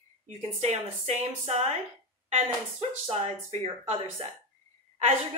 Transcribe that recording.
You can stay on the same side and then switch sides for your other set. As you're